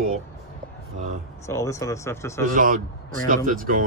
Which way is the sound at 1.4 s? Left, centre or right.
Centre.